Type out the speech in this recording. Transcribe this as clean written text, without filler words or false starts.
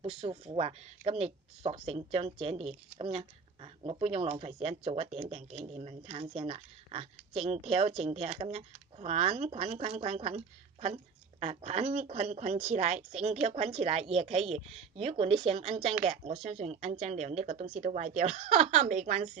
不舒服啊，咁你索性將這裡咁樣啊，我不用浪費時間做一點點給你們看先啦。啊，整條整條咁樣捆捆捆捆捆捆啊，捆捆捆起來，成條捆起來也可以。如果你想骯髒嘅，我相信骯髒了呢個東西都壞掉了，沒關係。